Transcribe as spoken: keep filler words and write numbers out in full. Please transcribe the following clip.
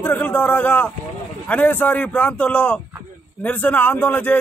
పత్రికల ద్వారాగా అనేకసారి ఈ ప్రాంతంలో నిరసన ఆందోళన.